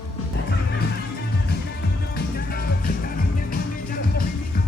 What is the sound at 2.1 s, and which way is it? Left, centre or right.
Music, left.